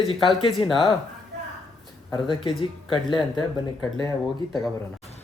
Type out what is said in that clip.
ಕಾಲು ಕೆಜಿನಾ? ಅರ್ಧ ಕೆಜಿ ಕಡಲೆ ಅಂತೆ. ಬನ್ನಿ, ಕಡಲೆ ಹೋಗಿ ತಗೊಬರೋಣ.